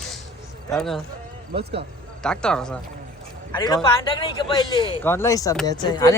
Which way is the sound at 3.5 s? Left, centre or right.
Centre.